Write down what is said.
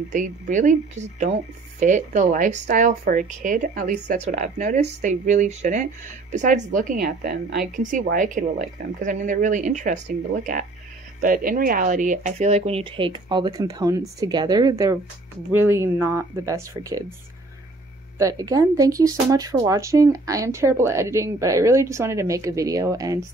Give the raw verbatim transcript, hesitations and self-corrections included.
They really just don't fit the lifestyle for a kid. At least that's what I've noticed. They really shouldn't. Besides looking at them, I can see why a kid would like them, because I mean, they're really interesting to look at. But in reality, I feel like when you take all the components together, they're really not the best for kids. But again, thank you so much for watching. I am terrible at editing, but I really just wanted to make a video and